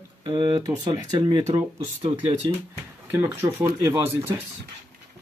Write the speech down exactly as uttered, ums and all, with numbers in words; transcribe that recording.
أه توصل حتى المترو وستة وثلاثين. كما كتشوفوا ال évasé لتحت.